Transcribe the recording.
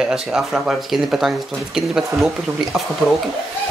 Als je afvraagt waar het kinderbed hangt, is het kinderbed voorlopig nog niet afgebroken.